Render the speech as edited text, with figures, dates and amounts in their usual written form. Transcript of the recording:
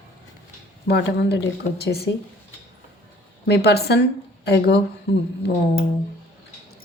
Bottom of the deck వచ్చేసి మీ person ఎగో.